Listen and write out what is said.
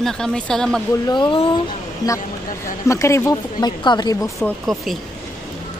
Na kami sa magulo. Na magkaribo, may karibo for coffee.